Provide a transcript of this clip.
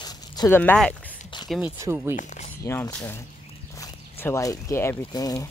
To the max, give me 2 weeks, you know what I'm saying? To like get everything.